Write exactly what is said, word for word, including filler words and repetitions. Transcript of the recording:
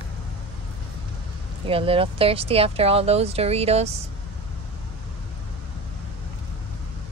You're a little thirsty after all those Doritos?